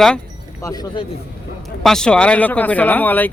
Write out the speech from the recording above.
500 চাইতেছি। 500, 2.5 লক্ষ করে। আসসালামু।